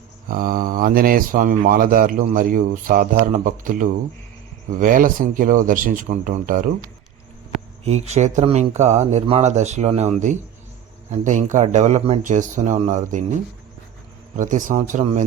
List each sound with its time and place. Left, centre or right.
0.3 s speech: right
7.9 s speech: right
14.3 s speech: right